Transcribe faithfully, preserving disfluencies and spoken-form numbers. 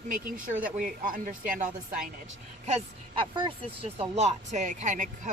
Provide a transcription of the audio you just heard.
Making sure that we understand all the signage, because at first it's just a lot to kind of